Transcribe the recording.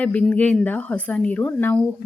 ಬಿಂದಿಗೆಯಿಂದ ಹೊಸ ನೀರು ನಾವು.